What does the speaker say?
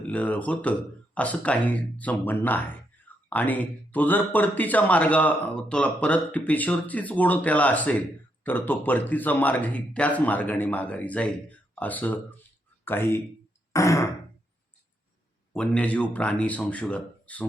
होतं असं काहींचं म्हणणं आहे. आणि तो जर परतीचा मार्ग तुला परत टिपेश्वरचीच ओढ त्याला असेल तर तो परतीचा मार्गही त्याच मार्गाने माघारी जाईल असं काही वन्यजीव प्राणी संशोधक.